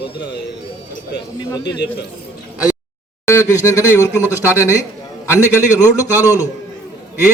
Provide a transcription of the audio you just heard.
గెలిచినాకనే ఈ వర్క్లు మొత్తం స్టార్ట్ అయినాయి. అన్ని గల్లీకి రోడ్లు, కాలువలు. ఏ.